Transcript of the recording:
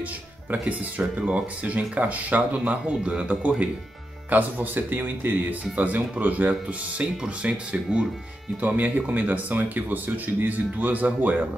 Para que esse strap lock seja encaixado na roldana da correia. Caso você tenha o interesse em fazer um projeto 100% seguro, então a minha recomendação é que você utilize duas arruelas.